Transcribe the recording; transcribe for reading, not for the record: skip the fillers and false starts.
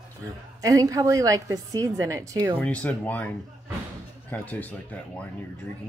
Yeah. I think probably like the seeds in it too. When you said wine, kind of tastes like that wine you were drinking.